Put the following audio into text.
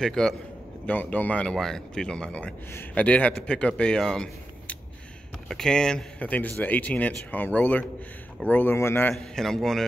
Pick up, don't mind the wiring, please don't mind the wiring. I did have to pick up a can. I think this is an 18-inch roller, a roller and whatnot, and I'm going